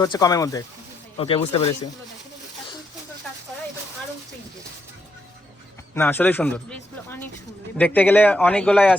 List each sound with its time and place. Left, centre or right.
0.0 s speech: centre
5.9 s speech: centre